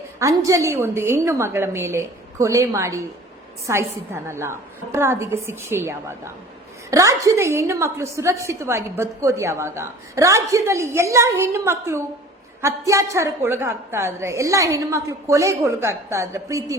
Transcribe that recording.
ಅಂಜಲಿ ಒಂದು ಹೆಣ್ಣು ಮಗಳ ಮೇಲೆ ಕೊಲೆ ಮಾಡಿ ಸಾಯಿಸಿದ್ದಾನಲ್ಲ, ಅಪರಾಧಿಗೆ ಶಿಕ್ಷೆ ಯಾವಾಗ? ರಾಜ್ಯದ ಹೆಣ್ಣು ಮಕ್ಕಳು ಸುರಕ್ಷಿತವಾಗಿ ಬದುಕೋದು ಯಾವಾಗ? ರಾಜ್ಯದಲ್ಲಿ ಎಲ್ಲ ಹೆಣ್ಣು ಮಕ್ಕಳು ಅತ್ಯಾಚಾರಕ್ಕೆ ಒಳಗಾಗ್ತಾ ಇದ್ರೆ, ಎಲ್ಲ ಹೆಣ್ಣು ಮಕ್ಕಳು ಕೊಲೆಗೆ ಒಳಗಾಗ್ತಾ ಇದ್ರೆ, ಪ್ರೀತಿ.